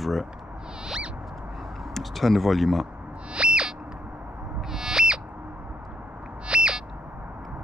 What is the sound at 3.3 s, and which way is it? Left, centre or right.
Owl, right.